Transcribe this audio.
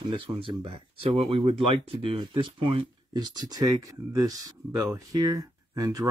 and this one's in back. So what we would like to do at this point is to take this bell here and